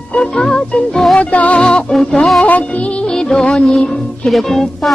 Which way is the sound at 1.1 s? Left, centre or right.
Left.